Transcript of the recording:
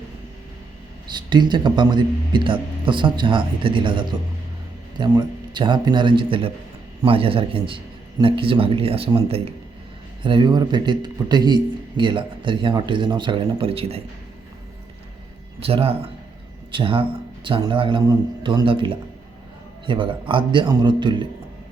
स्टीलच्या कपामध्ये पितात तसा चहा इथं दिला जातो. त्यामुळं चहा पिणाऱ्यांची तलप माझ्यासारख्यांची नक्कीच भागली असं म्हणता येईल. रविवार पेठेत कुठेही गेला तर ह्या हॉटेलचं नाव सगळ्यांना परिचित आहे. जरा चहा चांगला लागला म्हणून दोनदा पिला. हे बघा, आद्य अमृततुल्य.